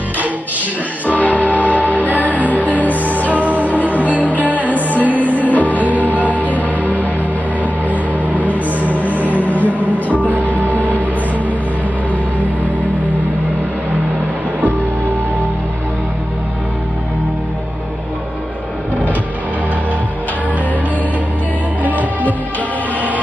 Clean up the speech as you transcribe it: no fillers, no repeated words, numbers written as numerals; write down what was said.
На песок выбрасывает, не смеют.